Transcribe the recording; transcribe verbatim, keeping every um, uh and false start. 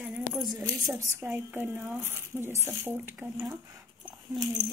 Channel को ज़रूर subscribe करना, मुझे सपोर्ट करना और मुझे।